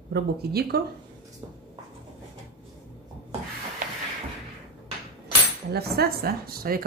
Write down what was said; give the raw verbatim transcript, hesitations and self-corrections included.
Robo kijiko. Alafu sasa tutaweka.